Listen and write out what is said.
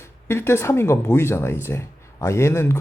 1대 3인 건 보이잖아, 이제. 아, 얘는.